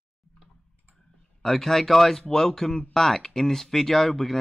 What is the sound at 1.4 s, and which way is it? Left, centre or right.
Speech, centre.